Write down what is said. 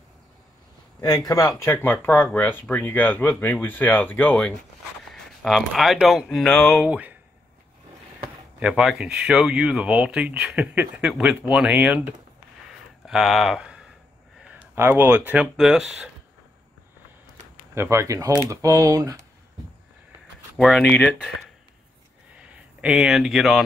And come out and check my progress, bring you guys with me. We see how it's going. I don't know if I can show you the voltage with one hand. I will attempt this. If I can hold the phone where I need it and get on.